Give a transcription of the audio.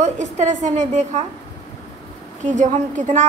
तो इस तरह से हमने देखा कि जब हम कितना।